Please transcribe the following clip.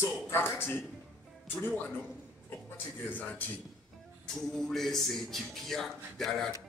So kakati tuli wano okubategeeza nti tuleese ekipya ddala.